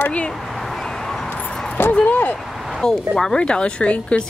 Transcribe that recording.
Target. Where's it at? Oh, while we're at Dollar Tree, because